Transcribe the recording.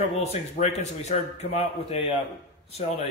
Trouble those things breaking, so we started to come out with a selling